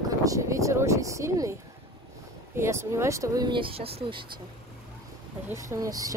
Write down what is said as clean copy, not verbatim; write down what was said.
Короче, ветер очень сильный. И я сомневаюсь, что вы меня сейчас слышите. Надеюсь, что меня сейчас.